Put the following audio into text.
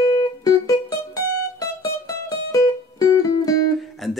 And